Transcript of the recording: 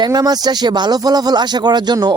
ট্যাংরা মাছ চাষে ভালো ফলাফল আশা করার জন্য।